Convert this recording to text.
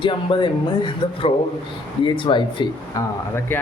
150M എന്താ pro DH wifi. അതൊക്കെയാണ്.